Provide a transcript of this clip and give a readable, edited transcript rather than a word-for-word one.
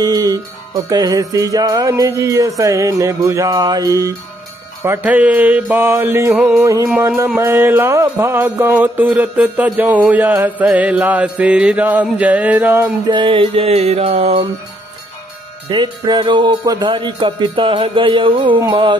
और कहे सियान जिय सैन बुझाई। पठे बाली हो ही मन मैला, भागो तुरत तजो यह सैला। श्री राम जय राम जय जय राम। विप्ररूप धरि कपितः गयऊ।